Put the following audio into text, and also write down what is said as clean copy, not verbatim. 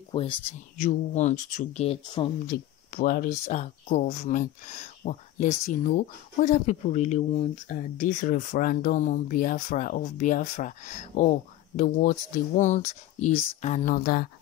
Request you want to get from the Buhari's government. Well, let's see know whether people really want this referendum on Biafra of Biafra, or the what they want is another.